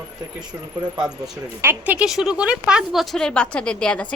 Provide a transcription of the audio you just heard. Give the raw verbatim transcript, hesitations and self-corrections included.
থেকে শুরু করে পাঁচ বছরের এক থেকে শুরু করে পাঁচ বছরের বাচ্চাদের দেওয়া যাচ্ছে।